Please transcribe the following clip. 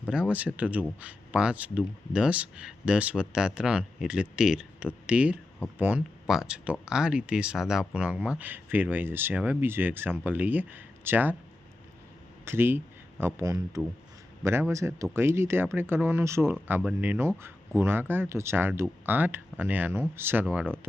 બરાબર છે? તો જુઓ, 5 દુ 10, 10 વત્તા 3 એટલે 13, તો 13 અપોન 5. તો આ રીતે સાદા અપૂર્ણાંકમાં ફેરવાઈ જશે. હવે બીજું એક્ઝામ્પલ લઈએ, 4 3 અપોન 2, બરાબર છે? તો કઈ રીતે આપણે કરવાનું સોલ્વ? આ બંનેનો ગુણાકાર, તો 4 દુ 8 અને આનો સરવાળો. તો